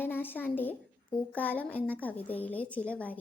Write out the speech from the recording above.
കുമാരനാശാന്റെ പൂക്കാലം എന്ന കവിതയിലെ ചില വരികൾ.